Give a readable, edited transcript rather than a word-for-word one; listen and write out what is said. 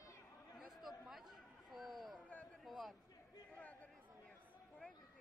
You stop match for what? For other reason, yes. For everything.